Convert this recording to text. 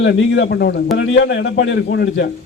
இல்ல, நீங்க தான் பண்ண. உடனடியாக நான் எடப்பாடியாருக்கு போன் அடிச்சேன்.